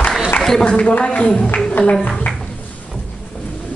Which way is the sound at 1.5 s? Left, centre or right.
Left.